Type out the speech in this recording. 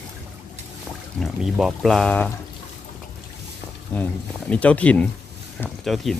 มีบ่อปลา อันนี้เจ้าถิ่น เจ้าถิ่น